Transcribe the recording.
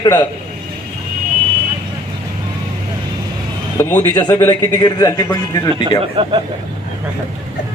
इकडं. तर मोदीच्या सभेला किती गर्दी झाली ती बघितलीच होती की आपण.